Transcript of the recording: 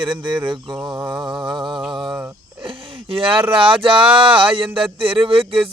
இருந்திருக்கும். என் ராஜா இந்த தெருவுக்கு.